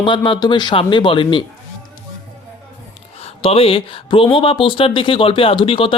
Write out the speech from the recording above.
সংবাদ মাধ্যমের সামনে বলেননি। তবে প্রোমো বা পোস্টার দেখে গল্পে আধুনিকতা।